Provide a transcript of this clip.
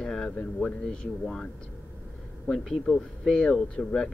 Have and what it is you want. When people fail to